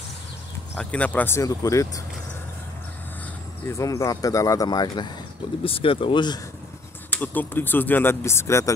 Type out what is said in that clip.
Aqui na pracinha do Coreto. E vamos dar uma pedalada a mais, né? Tô de bicicleta hoje. Tô tão preguiçoso de andar de bicicleta.